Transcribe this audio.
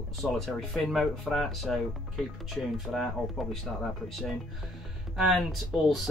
solitary fin motor for that, so keep tuned for that. I'll probably start that pretty soon. And also